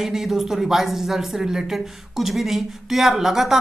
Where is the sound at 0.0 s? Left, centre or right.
Centre.